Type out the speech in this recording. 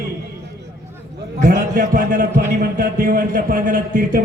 घरातल्या पाण्याला पाणी म्हणतात, देवातल्या पाण्याला तीर्थ.